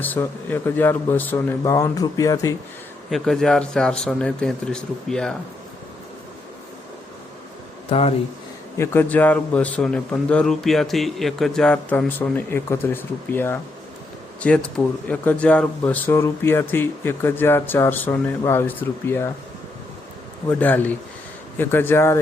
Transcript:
1252 રૂપિયાથી 1433 રૂપિયા. ધારી 1215 રૂપિયાથી 1331 રૂપિયા. જેતપુર 1200 રૂપિયાથી 1422 રૂપિયા. વડાલી 1000.